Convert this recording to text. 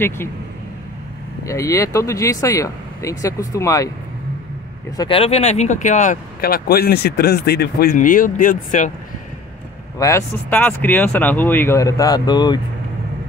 Aqui. E aí é todo dia isso aí, ó. Tem que se acostumar aí. Eu só quero ver nós vir com aquela coisa nesse trânsito aí depois. Meu Deus do céu. Vai assustar as crianças na rua aí, galera. Tá doido.